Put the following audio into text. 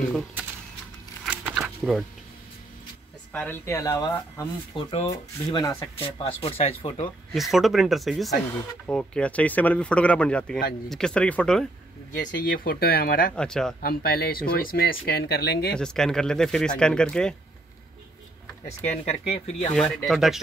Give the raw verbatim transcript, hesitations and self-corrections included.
बिल्कुल good. Spiral के अलावा हम फोटो भी बना सकते हैं, passport size photo. इस फोटो प्रिंटर से? इससे? हाँ जी। ओके, अच्छा, इससे मतलब फोटोग्राफ बन जाती है। हाँ जी। किस तरह की फोटो है? जैसे ये फोटो है हमारा। अच्छा। हम पहले इसको इसको इसमें स्कैन कर लेंगे। अच्छा, स्कैन कर लेते हैं, फिर स्कैन हाँ जी, करके स्कैन करके फिर ये हमारे ये तो डेस्कटॉप पे। डेस्कटॉप।